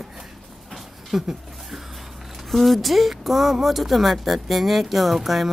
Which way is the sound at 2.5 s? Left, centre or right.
Centre.